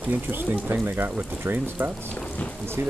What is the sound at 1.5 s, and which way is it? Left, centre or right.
Speech, right.